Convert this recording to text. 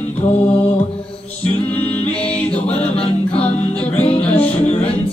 Go. Soon may the Wellerman come to bring us sugar and